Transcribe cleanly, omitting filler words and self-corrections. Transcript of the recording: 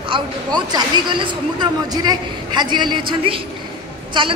ଆଉ ବହୁତ ଚାଲିଗଲେ ସମୁଦ୍ର ମଝିରେ ହାଜିଗଲି ଅଛନ୍ତି। ଚାଲ।